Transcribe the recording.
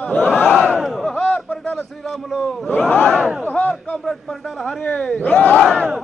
Johar Paritala Sriramulu, Johar comrade Paritala Hari.